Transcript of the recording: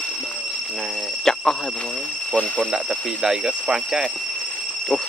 ណែ ចាក់អស់ហើយបងប្អូន ប៉ុនដាក់តែពីរដៃក៏ស្វាងចែ។ អូ។